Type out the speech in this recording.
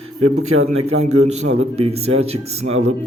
Ve bu kağıdın ekran görüntüsünü alıp bilgisayar çıktısını alıp.